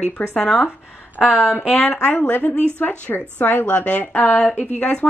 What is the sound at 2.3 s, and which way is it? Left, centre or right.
A woman's voice, left.